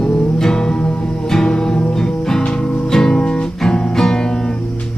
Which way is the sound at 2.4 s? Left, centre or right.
Left.